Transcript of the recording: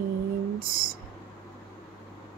Beans.